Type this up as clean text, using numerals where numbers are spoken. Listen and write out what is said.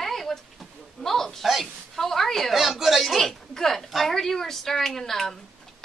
Hey, what's Mulch? Hey. How are you? Hey, I'm good. How you doing? Good. I heard you were starring in.